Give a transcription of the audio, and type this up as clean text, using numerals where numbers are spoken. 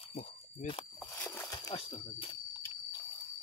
Wah, wit. Astagfirullah.